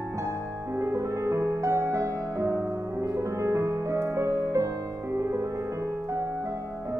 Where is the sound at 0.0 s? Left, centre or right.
Right.